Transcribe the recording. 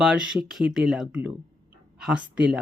সে খেতে লাগলো, হাসতে লাগলো।